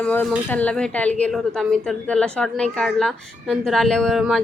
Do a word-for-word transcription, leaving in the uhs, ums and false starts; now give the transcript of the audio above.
मग त्यांना भेटायला गेलो होतो आम्ही, तर त्याला शॉर्ट नाही काढला. नंतर आल्यावर माझ्या.